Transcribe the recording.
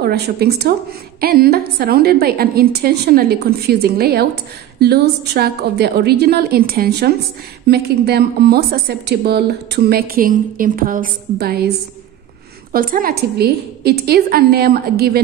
Or a shopping store and, surrounded by an intentionally confusing layout, lose track of their original intentions, making them more susceptible to making impulse buys. Alternatively, it is a name given